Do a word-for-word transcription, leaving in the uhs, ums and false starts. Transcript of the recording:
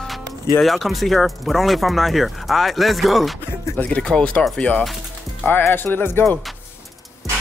Yeah, y'all come see her, but only if I'm not here. All right, let's go. Let's get a cold start for y'all. All right, Ashley, let's go.